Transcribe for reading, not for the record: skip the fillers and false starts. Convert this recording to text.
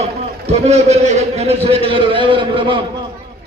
తొమ్మిదో పేరుగా ఎం గణేష్ రెడ్డి గారు, రాయవరం గ్రామం.